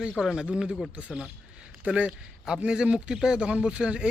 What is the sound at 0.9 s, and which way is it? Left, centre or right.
A man's voice, right.